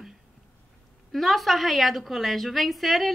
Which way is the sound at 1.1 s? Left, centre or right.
Centre.